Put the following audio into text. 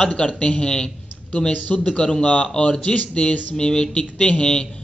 करते हैं तुम्हें शुद्ध करूंगा और जिस देश में वे टिकते हैं।